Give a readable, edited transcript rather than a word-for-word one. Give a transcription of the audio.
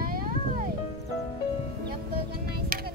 Trời ơi, nhầm từ cành này sang cành.